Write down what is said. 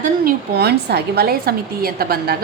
ಅದನ್ನು ನೀವು ಪಾಯಿಂಟ್ಸ್ ಆಗಿ ವಲಯ ಸಮಿತಿ ಅಂತ ಬಂದಾಗ.